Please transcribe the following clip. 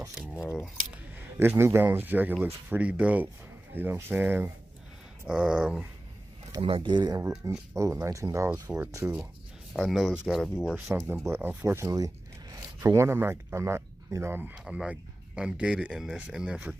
Some more. This New Balance jacket looks pretty dope. You know what I'm saying? I'm not getting it. Oh, $19 for it too. I know it's got to be worth something, but unfortunately, for one, I'm not ungated in this, and then for